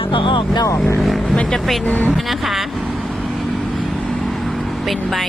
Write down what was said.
เขาออกดอก มันจะเป็นนะคะ เป็นใบ